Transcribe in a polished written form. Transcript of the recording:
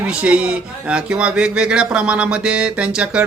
विषयी किंवा वेगवेगळ्या प्रमाणामध्ये त्यांच्याकडं.